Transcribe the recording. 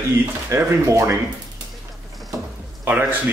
Eat every morning are actually